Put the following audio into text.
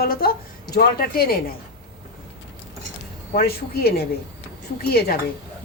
বলো তো, জলটা টেনে নেয়, পরে শুকিয়ে নেবে, শুকিয়ে যাবে।